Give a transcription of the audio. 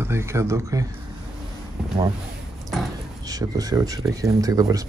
Tai kedukai. Va. Šitus jau čia reikia imt, tik dabar.